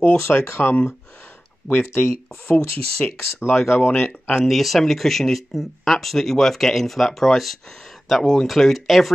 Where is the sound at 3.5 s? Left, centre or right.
Centre.